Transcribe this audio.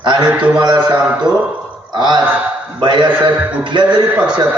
आणि तुम्हाला सांगतो, आज भैयासाहेब कुठल्या जरी पक्षात.